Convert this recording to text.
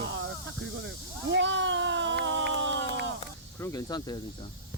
딱 긁어내. 우와! 그럼 괜찮대요, 진짜.